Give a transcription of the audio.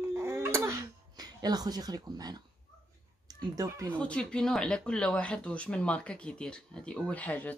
يلا خوتي خليكم معنا نبداو بينو. خوتي البينو على كل واحد واش من ماركة كيدير، هذه أول حاجة.